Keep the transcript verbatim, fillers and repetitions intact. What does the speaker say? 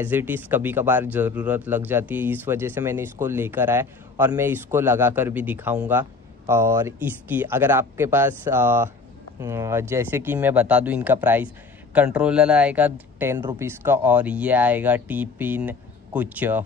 As it is कभी कभार ज़रूरत लग जाती है, इस वजह से मैंने इसको लेकर आया और मैं इसको लगा कर भी दिखाऊंगा। और इसकी अगर आपके पास आ, जैसे कि मैं बता दूं इनका प्राइस, कंट्रोलर आएगा टेन रुपीज़ का और ये आएगा टी पिन कुछ।